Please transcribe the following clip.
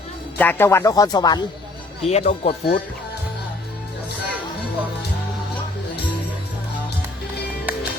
จากจังหวัดนครสวรรค์พีเอสดงกดฟู้ด